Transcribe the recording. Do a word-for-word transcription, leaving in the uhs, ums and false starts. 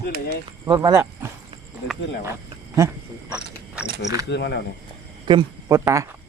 ขึ้นเลยไง รถมาแล้ว ได้ขึ้นแล้ววะ ฮะ สวยได้ขึ้นมาแล้วเนี่ย กึมปลดปลา